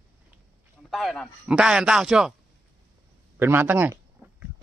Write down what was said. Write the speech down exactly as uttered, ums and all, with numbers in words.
Entah ya, Nam. Entah, entah aja. Ben mateng e.